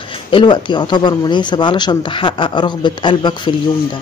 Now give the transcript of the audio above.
الوقت يعتبر مناسب علشان تحقق رغبة قلبك في اليوم ده.